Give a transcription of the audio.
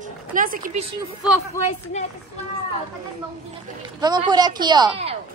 Nossa, que bichinho fofo esse, né, pessoal? Cadê as mãozinhas? Vamos por aqui, ó.